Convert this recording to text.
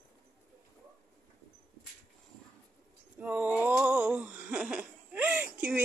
โอ้ คิมิ